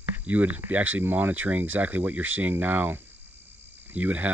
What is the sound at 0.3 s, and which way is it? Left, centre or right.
Speech, right.